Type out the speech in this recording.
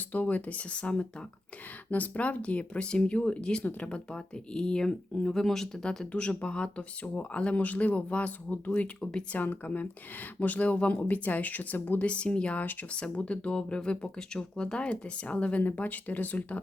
Використовуєтеся саме так. Насправді про сім'ю дійсно треба дбати, і ви можете дати дуже багато всього, але, можливо, вас годують обіцянками. Можливо, вам обіцяють, що це буде сім'я, що все буде добре. Ви поки що вкладаєтеся, але ви не бачите результату.